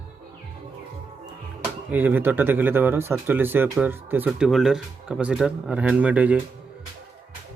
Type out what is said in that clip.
এই যে ভেতরটা দেখে নিতে পারো, 47 এর 63 ভোল্টের ক্যাপাসিটার আর হ্যান্ডমেড এই যে।